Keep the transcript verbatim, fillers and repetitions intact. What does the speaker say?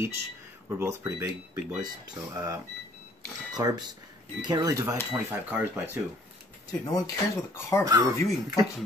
Each. We're both pretty big, big boys. So, uh, carbs. You can't really divide twenty-five carbs by two. Dude, no one cares about the carbs. We're reviewing fucking.